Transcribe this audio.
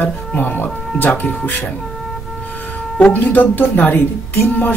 মোহাম্মদ জাকির হোসেন। অগ্নিদগ্ধ নারীর 3 মাস।